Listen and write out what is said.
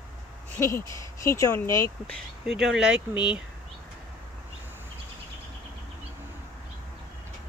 You don't like me.